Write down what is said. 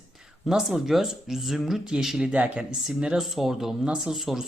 Nasıl göz zümrüt yeşili derken isimlere sorduğum nasıl sorusu.